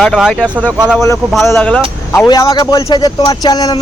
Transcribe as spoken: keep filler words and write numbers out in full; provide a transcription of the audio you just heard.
But ভাইটার সাথে কথা বলে খুব ভালো লাগলো। আর ওই আমাকে বলছে যে তোমার চ্যানেলের।